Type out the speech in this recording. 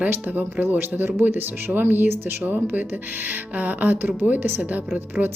Решта вам приложить. Не турбуйтеся, що вам їсти, що вам пити, а турбуйтеся, да, про